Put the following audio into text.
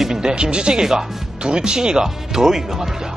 집인데 김치찌개가 두루치기가 더 유명합니다.